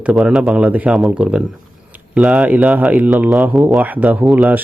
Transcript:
পারে না, বাংলা দেখে আমল করবেন। লা ইলাহা ইল্লাল্লাহু ওয়াহদাহু লা।